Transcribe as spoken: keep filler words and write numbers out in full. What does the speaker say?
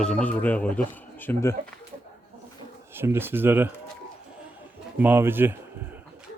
Horozumuz buraya koyduk. Şimdi şimdi sizlere mavici.